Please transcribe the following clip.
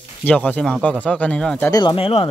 Yog qhov xwb mas koj kom xob koj neeg cas dej los me luaj.